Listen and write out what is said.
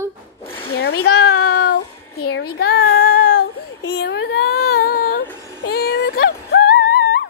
Here we go. Here we go. Here we go. Here we go.